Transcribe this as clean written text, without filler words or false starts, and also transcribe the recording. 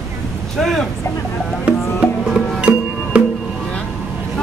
Shame.